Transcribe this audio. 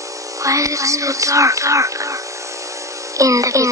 Why is it so dark? In the